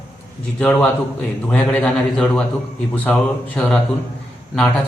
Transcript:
जी जड वाहतूक आहे, धुळ्याकडे जाणारी जड वाहतूक ही भुसावळ शहरातून नाठा.